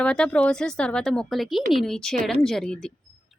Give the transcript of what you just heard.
తర్వాత ప్రాసెస్ తర్వాత మొక్కలకి నేను ఇచ్చేయడం జరిగింది.